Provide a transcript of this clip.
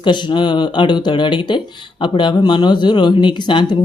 అడుగుతాడు. అడిగితే అప్పుడు ఆమె మనోజ్ రోహిణికి శాంతి.